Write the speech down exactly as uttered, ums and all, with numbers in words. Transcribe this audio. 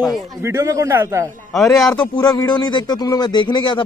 Video में कौन डालता है? अरे यार तो पूरा वीडियो नहीं देखते तुम लोग, मैं देखने गया था।